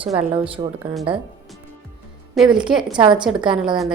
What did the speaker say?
വെള്ളം ഒഴിച്ച് കൊടുക്കുന്നുണ്ട്. ഇനി ഇതിലേക്ക് ചതച്ചെടുക്കാനുള്ളത്.